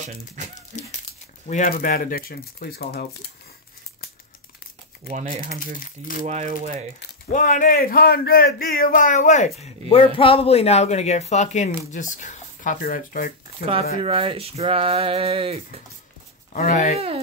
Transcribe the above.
We have a bad addiction. Please call help. 1-800-DUIOA. 1-800-DUIOA. Yeah. We're probably now going to get fucking just copyright strike. Copyright strike. All right. Yeah.